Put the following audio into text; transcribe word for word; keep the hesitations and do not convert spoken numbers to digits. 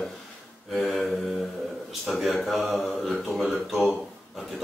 ε, σταδιακά, λεπτό με λεπτό, αρκετά.